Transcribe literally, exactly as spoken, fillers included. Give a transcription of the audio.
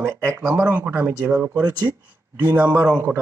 এক নাম্বার অঙ্কটা আমি যেভাবে করেছি, দুই নাম্বার অঙ্কটা।